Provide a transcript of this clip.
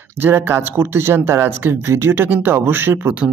যারা কাজ করতে চান তারা আজকে ভিডিওটা কিন্তু অবশ্যই প্রথম।